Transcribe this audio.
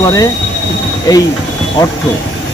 করে এই অর্থ।